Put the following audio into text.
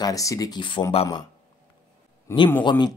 Sidiki Fɔnba ma. Ni mɔgɔ min.